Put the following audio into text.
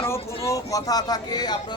কোনো কথা থাকে আপনার।